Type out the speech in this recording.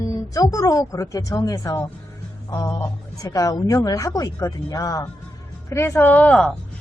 쪽으로 그렇게 정해서 제가 운영을 하고 있거든요. 그래서